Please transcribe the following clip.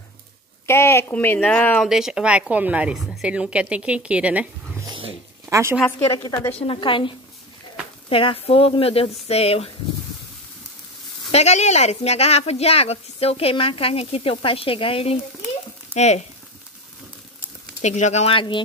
Quer comer não? Deixa. Vai, come, Larissa. Se ele não quer, tem quem queira, né? A churrasqueira aqui tá deixando a carne pegar fogo, meu Deus do céu. Pega ali, Larissa, minha garrafa de água. Que se eu queimar a carne aqui, teu pai chegar, ele... É. Tem que jogar uma aguinha.